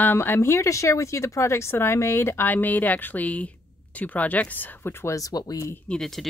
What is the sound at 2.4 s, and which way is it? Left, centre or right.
Speech, left.